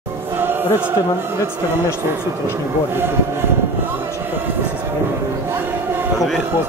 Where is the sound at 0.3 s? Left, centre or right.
Right.